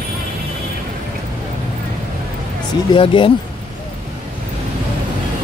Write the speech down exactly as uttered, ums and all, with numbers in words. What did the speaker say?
See there again?